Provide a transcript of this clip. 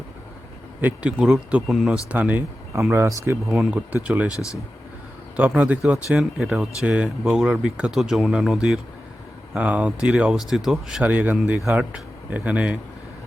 একটি গুরুত্বপূর্ণ স্থানে আমরা আজকে ভ্রমণ করতে চলে এসেছি। তো আপনারা দেখতে পাচ্ছেন, এটা হচ্ছে বগুড়ার বিখ্যাত যমুনা নদীর তীরে অবস্থিত সারিয়াকান্দি ঘাট। এখানে